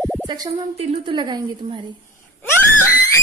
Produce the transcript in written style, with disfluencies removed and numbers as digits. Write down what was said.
सक्षम, हम तिल्लू तो लगाएंगे तुम्हारे।